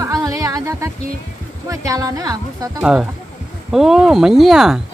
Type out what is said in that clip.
Ô, Maiv Nyiaj.